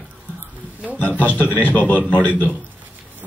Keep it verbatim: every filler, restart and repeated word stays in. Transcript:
ನಾನು ಫಸ್ಟ್ ದಿನೇಶ್ ಬಾಬು ಅವ್ರು ನೋಡಿದ್ದು.